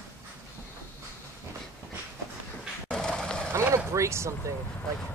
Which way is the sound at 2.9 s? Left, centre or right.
Centre.